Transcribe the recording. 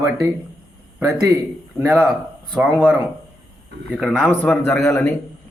కాబట్టి ప్రతి నెల సోమవారం ఇక్కడ నామస్మరణ జరగాలని.